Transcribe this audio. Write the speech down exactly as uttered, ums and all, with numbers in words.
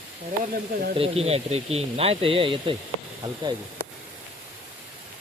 Trekking आहे, trekking. नाही, ते हे येतंय, हलका आहे ते.